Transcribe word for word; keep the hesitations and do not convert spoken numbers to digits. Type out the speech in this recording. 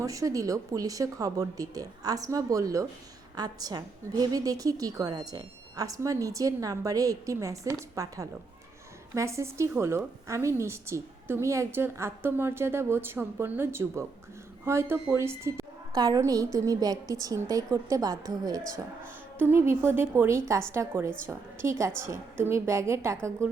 দিল পুলিশে খবর দিতে। আসমা বলল, আচ্ছা, ভেবে দেখি কি করা যায়। আসমা নিজের নাম্বারে একটি মেসেজ পাঠালো। মেসেজটি হলো, আমি নিশ্চিত তুমি একজন আত্মমর্যাদাবোধ সম্পন্ন যুবক। হয়তো পরিস্থিতির কারণেই তুমি ব্যাগটি ছিনতাই করতে বাধ্য হয়েছ। তুমি বিপদে পড়েই কাজটা করেছ। ঠিক আছে, তুমি ব্যাগের টাকাগুলো।